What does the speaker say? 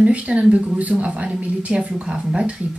Nüchternen Begrüßung auf einem Militärflughafen bei Tripolis.